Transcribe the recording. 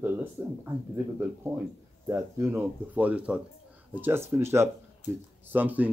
Lesson, unbelievable point that, you know, the father taught. I just finished up with something.